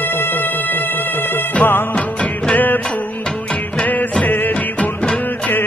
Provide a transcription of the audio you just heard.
மாங்குயிலே பூங்குயிலே சேதி ஒன்று.